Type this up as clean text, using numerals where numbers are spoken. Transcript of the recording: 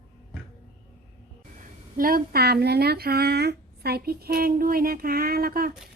เริ่มตำแล้วนะคะ ใส่พริกแห้งด้วยนะคะ แล้วก็